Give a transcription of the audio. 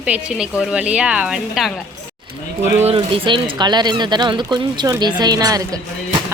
பேச்சு இன்னைக்கு ஒரு வழியாக வந்துட்டாங்க. ஒரு ஒரு டிசைன்ஸ் கலர் இந்த தடவை வந்து கொஞ்சம் டிசைனாக இருக்குது.